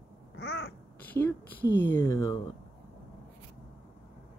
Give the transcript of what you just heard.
Cute, cute.